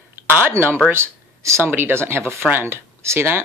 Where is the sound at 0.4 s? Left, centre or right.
Right.